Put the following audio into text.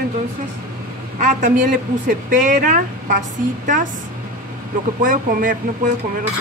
Entonces, también le puse pera, pasitas, lo que puedo comer, no puedo comer.